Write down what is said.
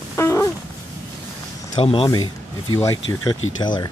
Tell Mommy if you liked your cookie, tell her.